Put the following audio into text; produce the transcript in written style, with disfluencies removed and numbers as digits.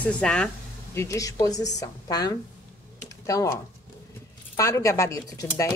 Precisar de disposição, tá? Então, ó, para o gabarito de 10